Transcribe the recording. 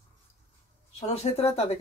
Solo se trata de